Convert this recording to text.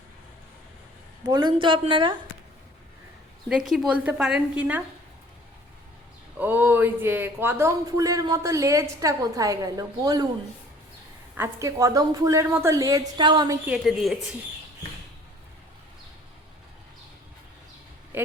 বলুন তো আপনারা, দেখি বলতে পারেন কি না। ওই যে কদম ফুলের মতো লেজটা কোথায় গেল বলুন? আজকে কদম ফুলের মতো লেজটাও আমি কেটে দিয়েছি।